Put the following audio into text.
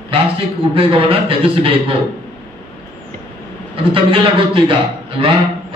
Plastic ಉಪಯೋಗವನ್ನ ತ್ಯಜಿಸಬೇಕು. ಅದು ತಮಗೆಲ್ಲ ಗೊತ್ತು ಈಗ ಅಲ್ವಾ?